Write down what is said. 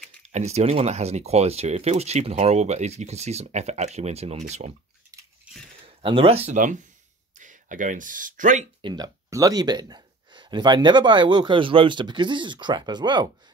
And it's the only one that has any quality to it. It feels cheap and horrible, but you can see some effort actually went in on this one. And the rest of them are going straight in the bloody bin. And if I never buy a Wilko's Roadster, because this is crap as well.